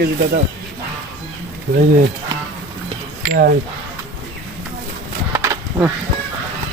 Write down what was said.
এই যে।